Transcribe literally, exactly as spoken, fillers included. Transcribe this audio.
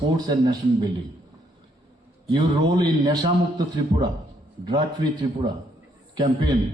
Sports and nation building. Your role in Nesha Mukta Tripura, Drug Free Tripura campaign.